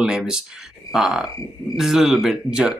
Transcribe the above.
Name is this is a little bit.